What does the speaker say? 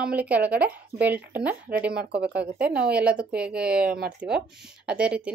ಮಾಮೂಲಿ ಕೆಳಗಡೆ ಬೆಲ್ಟನ್ನ ರೆಡಿ ಮಾಡ್ಕೋಬೇಕಾಗುತ್ತೆ. ನಾವು ಎಲ್ಲದಕ್ಕೂ ಹೇಗೆ ಮಾಡ್ತೀವೋ ಅದೇ ರೀತಿ.